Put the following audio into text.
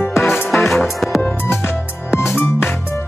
(no speech)